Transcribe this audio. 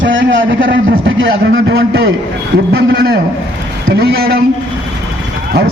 స్వయంగా అధికారుల దృష్టికి అక్కడ ఉన్నటువంటి ఇబ్బందులను తెలియజేయడం.